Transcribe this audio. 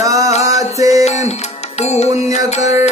पुण्य.